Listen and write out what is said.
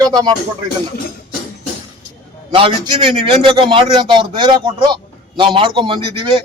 ಅಂತ ಮಾಡ್ಕೊಟ್ರು ಇದನ್ನ. ನಾವಿದ್ದೀವಿ, ನೀವೇನ್ ಬೇಕೋ ಮಾಡ್ರಿ ಅಂತ ಅವ್ರು ಧೈರ್ಯ ಕೊಟ್ರು. ನಾವು ಮಾಡ್ಕೊಂಡ್ ಬಂದಿದ್ದೀವಿ.